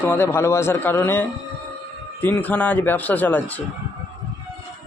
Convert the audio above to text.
তোমাদের ভালোবাসার কারণে তিনখানা আজ ব্যবসা চালাচ্ছি।